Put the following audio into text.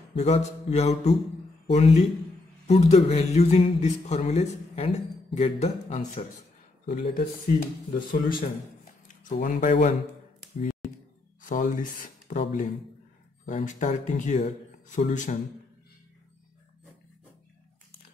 Because we have to only put the values in these formulas and get the answers. So let us see the solution. So one by one we solve this problem. So I am starting here solution.